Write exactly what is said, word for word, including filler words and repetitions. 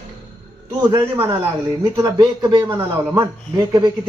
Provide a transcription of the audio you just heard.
तू उजळणी म्हणा लागली, मी तुला बे एक बे म्हणा लावलं. म्हण, बे एक बे किती?